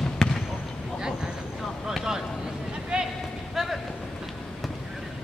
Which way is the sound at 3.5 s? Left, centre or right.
Centre.